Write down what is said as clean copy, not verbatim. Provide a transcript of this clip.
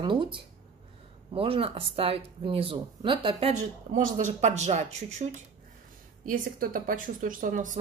Можно оставить внизу. Но это опять же, можно даже поджать чуть-чуть. Если кто-то почувствует, что оно